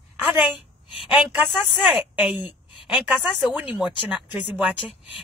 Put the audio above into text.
Adɛn? Ɛnkasa sɛ ɛyi, ɛnkasa sɛ wonim ɔkyena, Tracy Boakye.